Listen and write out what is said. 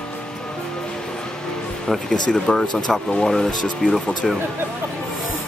I don't know if you can see the birds on top of the water. That's just beautiful too.